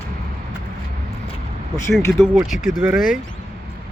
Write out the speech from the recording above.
Машинки доводчики дверей.